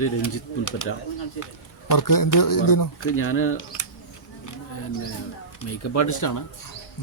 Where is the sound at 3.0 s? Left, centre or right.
Left.